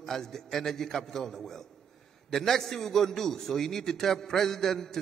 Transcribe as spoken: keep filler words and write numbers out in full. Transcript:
As the energy capital of the world. The next thing we're going to do, so you need to tell President to